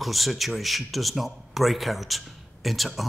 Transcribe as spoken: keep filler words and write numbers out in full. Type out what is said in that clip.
Situation does not break out into